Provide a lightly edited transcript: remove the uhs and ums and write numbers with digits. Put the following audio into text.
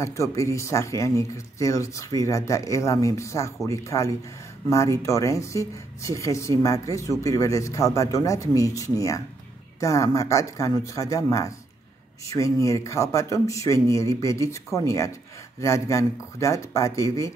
ფართოპირისახიანი, გრძელცხვირა და ელამი მსახური ქალი მარი ტორენსი ციხესიმაგრეს უპირველეს ქალბატონად მიიჩნია და ამაყად განუცხადა მას: მშვენიერ ქალბატონს მშვენიერი ბედიც ჰქონიათ, რადგან გვხვდათ პატივი.